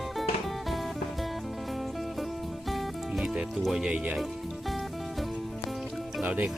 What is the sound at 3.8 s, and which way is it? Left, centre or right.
Music, right.